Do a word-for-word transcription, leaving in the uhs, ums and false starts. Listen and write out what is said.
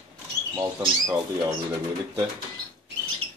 Maltamız kaldı yavruyla birlikte.